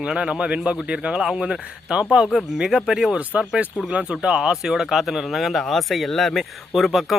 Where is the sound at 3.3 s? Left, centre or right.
Right.